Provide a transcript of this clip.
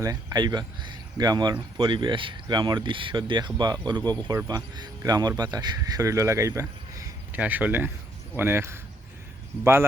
আইবা, গ্রামের পরিবেশ, গ্রামের দৃশ্য দেখবা, অনুভব করবা, গ্রামের বাতাস শরীরে লাগাইবা। এটা আসলে অনেক ভালো।